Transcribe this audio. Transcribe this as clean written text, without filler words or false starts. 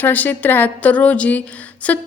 1873 रोजी.